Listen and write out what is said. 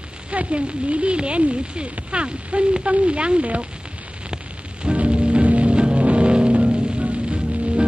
特请李丽莲女士唱《春风杨柳》。